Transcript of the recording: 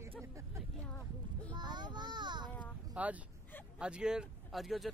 আজকে হচ্ছে।